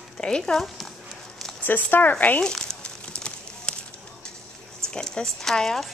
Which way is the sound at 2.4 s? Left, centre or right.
Centre.